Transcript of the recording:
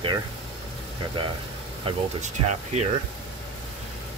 There, got the high voltage tap here.